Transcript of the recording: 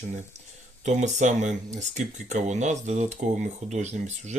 Тому саме скибки кавуна з додатковими художніми сюжетами.